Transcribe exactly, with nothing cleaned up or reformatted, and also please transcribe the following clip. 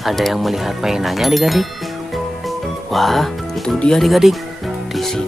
Ada yang melihat mainannya adik-adik? Wah, itu dia adik-adik. Di sini.